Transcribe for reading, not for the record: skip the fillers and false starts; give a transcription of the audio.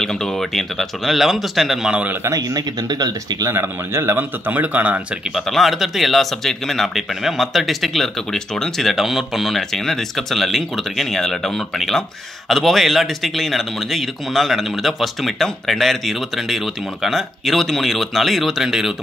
Welcome to TN. 11th standard மாணவர்களுக்கான இன்னைக்கு திண்டுக்கல் டிஸ்ட்ரிக்ட்ல நடந்து முடிஞ்ச 11th தமிழுக்கான ஆன்சர் கீ பார்த்தலாம். அடுத்தடுத்து எல்லா சப்ஜெக்ட்டுக்குமே நான் அப்டேட் பண்ணுவேன். மற்ற டிஸ்ட்ரிக்ட்ல இருக்கக்கூடிய ஸ்டூடெண்ட்ஸ் இதை டவுன்லோட் பண்ணணும்னு நினைச்சீங்கன்னா டிஸ்கிரிப்ஷனில் லிங்க் கொடுத்துருக்கேன், நீங்கள் அதில் டவுன்லோட் பண்ணிக்கலாம். அதுபோக எல்லா டிஸ்ட்ரிக்ட்லையும் நடந்து முடிஞ்ச இதுக்கு முன்னால் நடந்து முடிஞ்ச ஃபர்ஸ்ட் மிட்டம் 2022 23க்கான 23 24 22 23.